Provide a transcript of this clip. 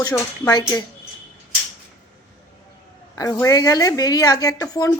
বসো বাইকে। আর হয়ে গেলে বেরিয়ে আগে একটা ফোন।